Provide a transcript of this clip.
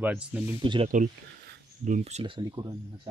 Buds. Nandun po sila, tol. Doon po sila sa likuran.